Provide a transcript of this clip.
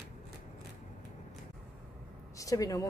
수첩이 너무.